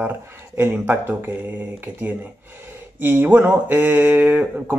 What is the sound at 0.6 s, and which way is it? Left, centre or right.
Speech, right.